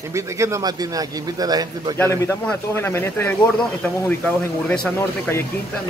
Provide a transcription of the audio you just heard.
Invita, ¿qué nomás tiene aquí? Invita a la gente. Ya le invitamos a todos en la Menestra del Gordo. Estamos ubicados en Urdesa Norte, calle Quinta,